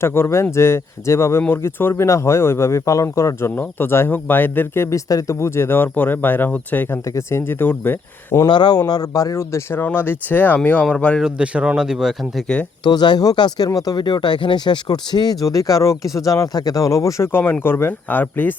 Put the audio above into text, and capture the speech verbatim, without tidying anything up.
করবেন যে যেভাবে মুরগি চর্বি না হয় ওইভাবে পালন করার জন্য। তো যাই হোক, ভাইদেরকে বিস্তারিত বুঝিয়ে দেওয়ার পরে ভাইরা হচ্ছে এখান থেকে সিএনজিতে উঠবে। ওনারা ওনার বাড়ির উদ্দেশ্যে রওনা দিচ্ছে, আমিও আমার বাড়ির উদ্দেশ্যে রওনা দিব এখান থেকে। তো যাই হোক, আজকের মতো ভিডিওটা এখানেই শেষ করছি। যদি কারো কিছু জানার থাকে তাহলে অবশ্যই কমেন্ট করবেন, আর প্লিজ।